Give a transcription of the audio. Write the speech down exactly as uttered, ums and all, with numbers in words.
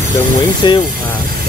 Đường Nguyễn Siêu. À.